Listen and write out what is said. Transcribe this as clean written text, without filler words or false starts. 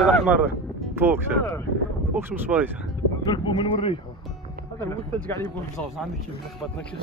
الأحمر فوق فوق مصبريته نركبوا من ونريحوا. هذا هو الثلج قاعد يبغى البزاز عندك كيف خبطنا.